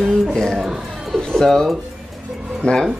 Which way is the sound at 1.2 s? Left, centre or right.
Centre.